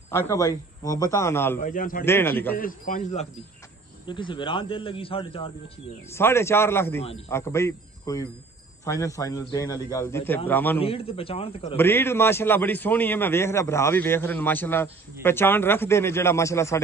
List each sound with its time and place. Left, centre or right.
0.1 s a man's voice: centre
1.6 s a man's voice: left
2.0 s a man's voice: centre
2.5 s a man's voice: left; by 10.8 s centre
10.8 s a man's voice: centre
11.7 s a man's voice: centre